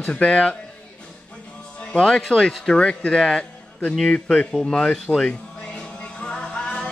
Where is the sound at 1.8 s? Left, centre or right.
Left.